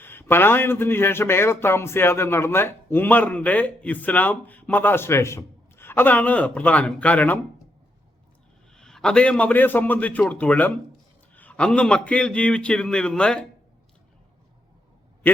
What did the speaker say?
പലായനത്തിന് ശേഷം ഏറെ താമസിയാതെ നടന്ന ഉമറിന്റെ ഇസ്ലാം മതാശ്ലേഷം, അതാണ് പ്രധാനം. കാരണം അദ്ദേഹം അവരെ സംബന്ധിച്ചിടത്തോളം അന്ന് മക്കയിൽ ജീവിച്ചിരുന്നിരുന്ന